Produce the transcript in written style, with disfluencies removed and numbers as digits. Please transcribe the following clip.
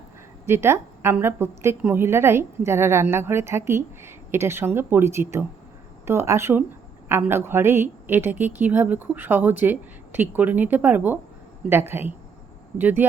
যেটা আমরা প্রত্যেক মহিলারাই যারা রান্নাঘরে থাকি এটার সঙ্গে পরিচিত। তো আসুন আমরা ঘরেই এটাকে কিভাবে খুব সহজে ঠিক করে নিতে পারবো দেখাই। যদি।